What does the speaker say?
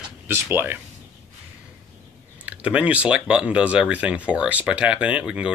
Display. The menu select button does everything for us. By tapping it, we can go